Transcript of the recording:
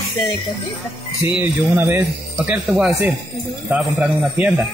De cositas. Sí, yo una vez, ¿para qué te voy a decir? Estaba comprando en una tienda.